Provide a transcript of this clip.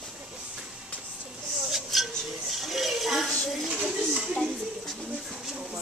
Make sure you get him.